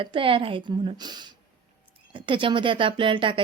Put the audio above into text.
तयार आहेत म्हणून. त्याच्यामध्ये आता आपल्याला टाकायचं.